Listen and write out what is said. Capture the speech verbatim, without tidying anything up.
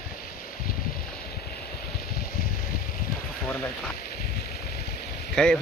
Voor een beetje. Ga je even.